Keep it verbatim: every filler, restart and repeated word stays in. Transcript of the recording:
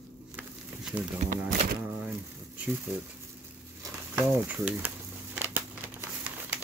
They're a dollar ninety-nine, cheaper at Dollar Tree.